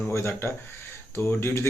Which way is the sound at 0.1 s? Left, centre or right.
Left.